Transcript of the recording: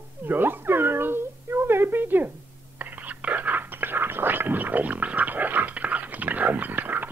Yes, dear. You may begin.